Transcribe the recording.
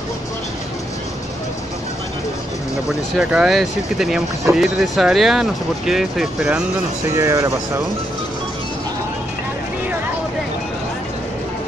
La policía acaba de decir que teníamos que salir de esa área, no sé por qué, estoy esperando, no sé qué habrá pasado.